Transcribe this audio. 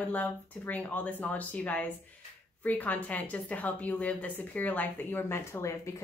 I would love to bring all this knowledge to you guys, free content just to help you live the superior life that you are meant to live, because